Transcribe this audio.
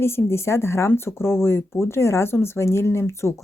80 г цукрової пудри разом з ванільним цукром.